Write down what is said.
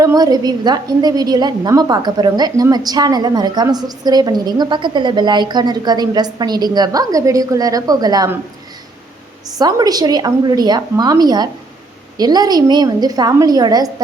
Promo review தான் இந்த வீடியோவில் நம்ம பார்க்க போகிறோங்க. நம்ம சேனலை மறக்காமல் சப்ஸ்கிரைப் பண்ணிடுங்க. பக்கத்தில் பெல் ஐக்கான் இருக்குது, அதையும் ப்ரெஸ் பண்ணிவிடுங்க. வாங்க வீடியோக்குள்ளார போகலாம். சாமுண்டீஸ்வரி அவங்களுடைய மாமியார் எல்லாரையுமே வந்து ஃபேமிலியோட